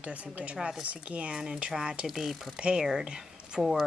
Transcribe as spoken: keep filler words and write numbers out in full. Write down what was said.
Doesn't get try this again and try to be prepared for.